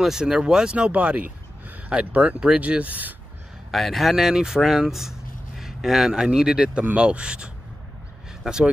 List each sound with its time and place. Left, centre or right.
0.2 s speech: centre
3.7 s speech: centre
4.1 s speech: centre